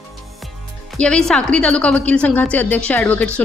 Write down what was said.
यावेळी साक्री तालुका वकील संघाचे अध्यक्ष ॲडव्होकेट.